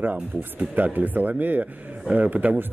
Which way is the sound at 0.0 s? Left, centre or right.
Right.